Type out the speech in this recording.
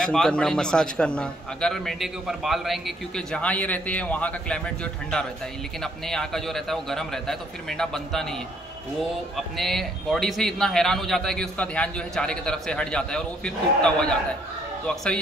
करना, मसाज करना। अगर मेंढे के ऊपर बाल रहेंगे, क्योंकि जहाँ ये रहते हैं वहाँ का क्लाइमेट जो ठंडा रहता है, लेकिन अपने यहाँ का जो रहता है वो गर्म रहता है, तो फिर मेंढा बनता नहीं है। वो अपने बॉडी से इतना हैरान हो जाता है कि उसका ध्यान जो है चारे की तरफ से हट जाता है और वो फिर टूटता हुआ जाता है। तो अक्सर ये।